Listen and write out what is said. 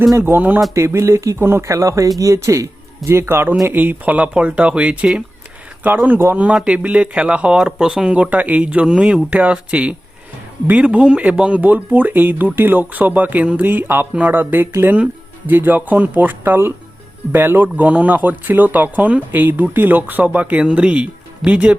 দিনে গণনা টেবিলে কি কোনো খেলা হয়ে গিয়েছে যে কারণে এই ফলাফলটা হয়েছে? কারণ গণনা টেবিলে খেলা হওয়ার প্রসঙ্গটা এই জন্যই উঠে আসছে। বীরভূম এবং বোলপুর এই দুটি লোকসভা কেন্দ্রেই আপনারা দেখলেন যে যখন পোস্টাল ব্যালট গণনা হচ্ছিল তখন এই দুটি লোকসভা কেন্দ্রেই বিজেপি।